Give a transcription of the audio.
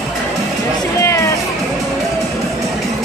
Yes.